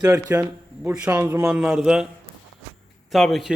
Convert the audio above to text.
Derken bu şanzımanlarda tabii ki.